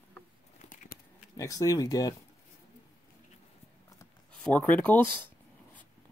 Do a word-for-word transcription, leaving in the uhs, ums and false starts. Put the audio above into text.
Nextly, we get four criticals.